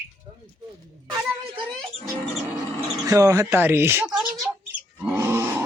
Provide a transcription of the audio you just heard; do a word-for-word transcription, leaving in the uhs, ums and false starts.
ઓ તારી.